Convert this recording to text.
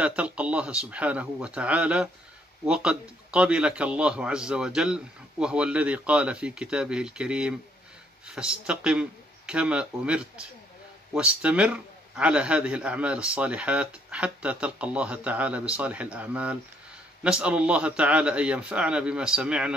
تلقى الله سبحانه وتعالى وقد قبلك الله عز وجل، وهو الذي قال في كتابه الكريم: فاستقم كما أمرت، واستمر على هذه الأعمال الصالحات حتى تلقى الله تعالى بصالح الأعمال. نسأل الله تعالى أن ينفعنا بما سمعنا.